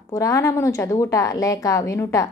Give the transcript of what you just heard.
పురాణమును చదువుట లేక వినుట.